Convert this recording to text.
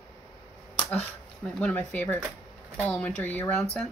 Ugh, one of my favorite fall and winter year-round scents.